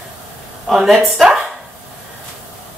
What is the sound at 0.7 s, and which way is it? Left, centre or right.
Speech, centre.